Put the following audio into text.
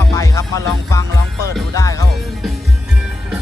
ไปครับมาลองฟังลองเปิดดูได้ครับผม